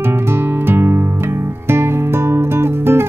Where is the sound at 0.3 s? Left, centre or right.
Right.